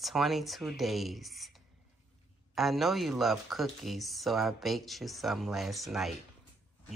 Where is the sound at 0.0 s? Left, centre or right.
Centre.